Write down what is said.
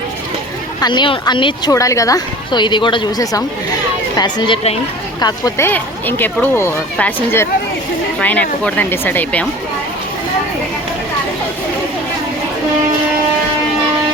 అన్నీ చూడాలి కదా, సో ఇది కూడా చూసేసాం ప్యాసింజర్ ట్రైన్. కాకపోతే ఇంకెప్పుడు ప్యాసింజర్ ట్రైన్ ఎక్కకూడదని డిసైడ్ అయిపోయాం.